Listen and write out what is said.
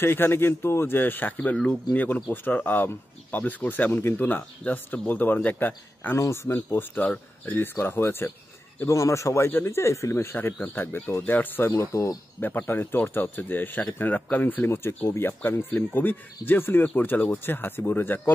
সেইখানে কিন্তু যে শাকিবের লুক নিয়ে কোনো পোস্টার পাবলিশ করছে এমন কিন্তু না, জাস্ট বলতে পারেন যে একটা announcement poster release করা হয়েছে। এবং আমরা সবাই জানি যে এই ফিল্মে শাকিব খান থাকবে। তো that's why মূলত ব্যাপারটা নিয়ে চর্চা হচ্ছে যে শাকিব খানের আপকামিং ফিল্ম হচ্ছে কবি, আপকামিং ফিল্ম কবি, যে ফিল্মের পরিচালক হচ্ছে হাসিবুর রেজা।